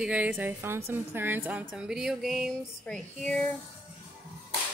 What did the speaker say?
You guys, I found some clearance on some video games right here.